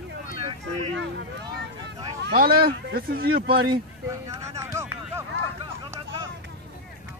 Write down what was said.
30. Kale, this is you, buddy.